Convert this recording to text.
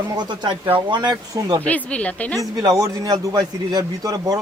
জন্মগত চারটা অনেক সুন্দর। কিসবিলা, তাই না? কিসবিলা অরিজিনাল দুবাই সিরিজের ভিতরে বড়।